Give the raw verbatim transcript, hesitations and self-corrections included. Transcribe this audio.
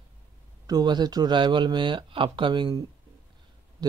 Two versus two rival में upcoming.